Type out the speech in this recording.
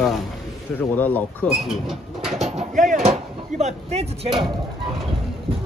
啊，这是我的老客户。爷爷，你把袋子贴了。